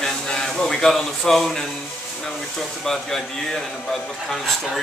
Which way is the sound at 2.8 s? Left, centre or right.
Centre.